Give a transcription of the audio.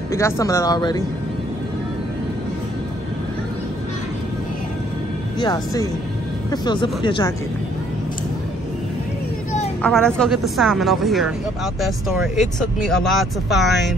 We got some of that already. Yeah, see. Chrisfield, zip up your jacket. All right, let's go get the salmon over here. Up out that store. It took me a lot to find.